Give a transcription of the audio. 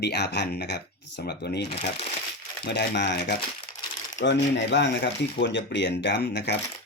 DR 1000นะครับสำหรับตัวนี้นะครับ เมื่อได้มานะครับ กรณีไหนบ้างนะครับที่ควรจะเปลี่ยน drum นะครับ